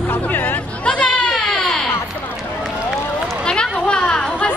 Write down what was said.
咁樣。多謝。大家好啊，好開心。